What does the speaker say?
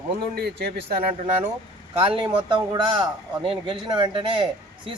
ముందుండి చేపిస్తానంటున్నాను. కాలనీ మొత్తం కూడా నేను గెలిచిన వెంటనే.